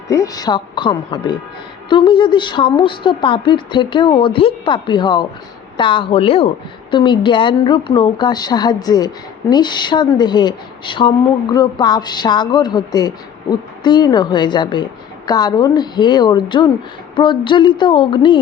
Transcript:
সক্ষম হবে। তুমি যদি সমস্ত পাপীর থেকেও অধিক পাপী হও, তাহলেও তুমি জ্ঞানরূপ নৌকার সাহায্যে নিঃসন্দেহে সমগ্র পাপ সাগর হতে উত্তীর্ণ হয়ে যাবে। কারণ হে অর্জুন, প্রজ্বলিত অগ্নি।